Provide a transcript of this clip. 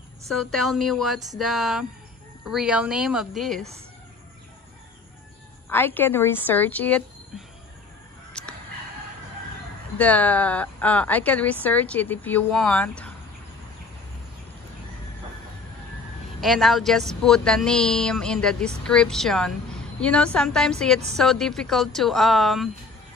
So tell me what's the real name of this. I can research it. I can research it if you want. And I'll just put the name in the description. You know, sometimes it's so difficult to